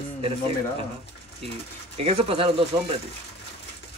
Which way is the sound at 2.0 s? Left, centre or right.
Centre.